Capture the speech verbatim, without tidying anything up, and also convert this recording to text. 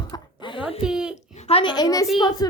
Parodi. Hani Enes Batur.